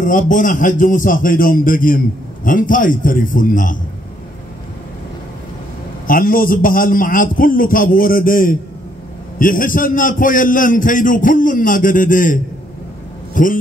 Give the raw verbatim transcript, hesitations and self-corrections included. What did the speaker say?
ربنا حج موسى خيدوم دقيم انتاي تريفونا الله زبهال معات كله كاب ورده يحسنا كو يلن كيدو كلنا قدده. كل.